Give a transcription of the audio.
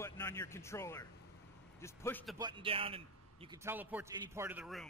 Button on your controller. Just push the button down and you can teleport to any part of the room.